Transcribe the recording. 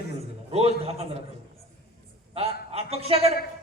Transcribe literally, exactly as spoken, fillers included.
रोज दहा पंधरा हा अपक्षाकडे.